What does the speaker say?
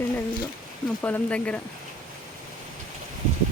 మా పొలం దగ్గర.